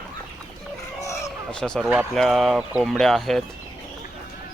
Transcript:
अशा सर्व आपल्या कोंबड्या आहेत.